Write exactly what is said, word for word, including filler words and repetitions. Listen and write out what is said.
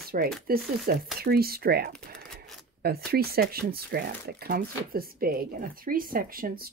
That's right, this is a three strap, a three section strap that comes with this bag, and a three section